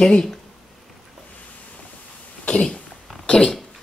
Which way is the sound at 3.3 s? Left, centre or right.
Centre.